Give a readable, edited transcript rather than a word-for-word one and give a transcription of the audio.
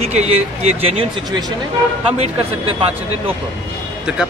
ठीक है, ये जेन्युइन सिचुएशन है, हम वेट कर सकते हैं 5-6 दिन, नो प्रॉब्लम। तो कब?